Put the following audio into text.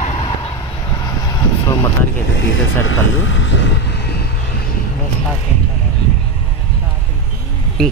So మొత్తానికి అయితే తీసేశారు కళ్ళు.